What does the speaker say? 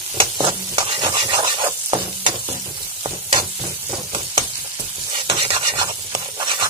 (no speech)